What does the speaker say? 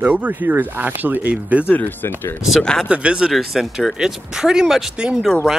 Over here is actually a visitor center. So at the visitor center, it's pretty much themed around